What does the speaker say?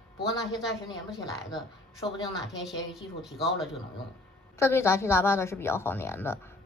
不过那些暂时粘不起来的，说不定哪天咸鱼技术提高了就能用。这对杂七杂八的是比较好粘的。